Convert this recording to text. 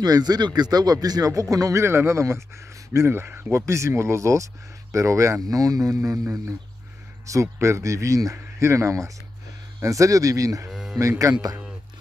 En serio que está guapísima. ¿A poco no? Mírenla nada más. Mírenla, guapísimos los dos. Pero vean, no, no, no, no, no. Súper divina. Miren nada más. En serio divina. Me encanta.